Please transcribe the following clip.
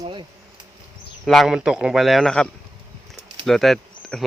รังมันตกลงไปแล้วนะครับ เหลือแต่